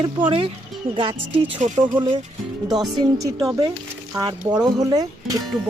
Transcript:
এরপরে গাছটি ছোট হলে 10 ইঞ্চি টবে আর বড় হলে একটু।